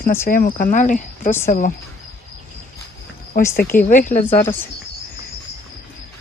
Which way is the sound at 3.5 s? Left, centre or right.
Left.